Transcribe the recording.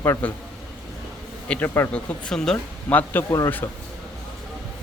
Purple, এটা purple খুব সুন্দর, মাত্র 1500।